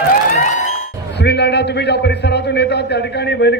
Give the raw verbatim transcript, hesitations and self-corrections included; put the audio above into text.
सुनील लांडा, तुम्ही ज्या परिसरातून येतात त्या ठिकाणी बैल.